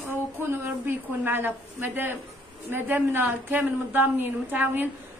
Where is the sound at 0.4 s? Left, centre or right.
Right.